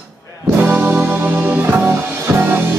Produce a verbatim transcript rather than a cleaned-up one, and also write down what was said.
(no speech)